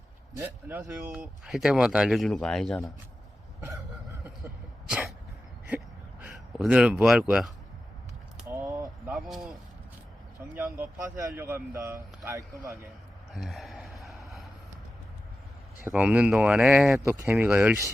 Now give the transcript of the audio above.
네, 안녕하세요. 할 때마다 알려주는 거 아니잖아. 오늘은 뭐 할 거야? 나무 정리한 거 파쇄하려고 합니다. 깔끔하게. 제가 없는 동안에 또 개미가 열심히.